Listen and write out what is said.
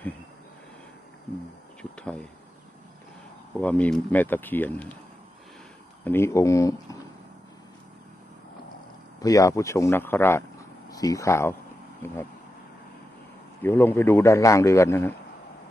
ชุดไทย เพราะว่ามีแม่ตะเคียน อันนี้องค์ พญาภุชงค์นาคราชสีขาวนะครับ เดี๋ยวลงไปดูด้านล่างด้วยกันนะฮะ